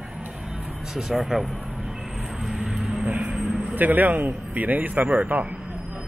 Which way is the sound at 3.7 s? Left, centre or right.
Right.